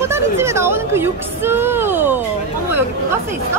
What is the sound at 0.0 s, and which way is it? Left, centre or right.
Speech, centre.